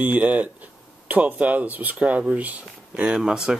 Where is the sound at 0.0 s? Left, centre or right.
Right.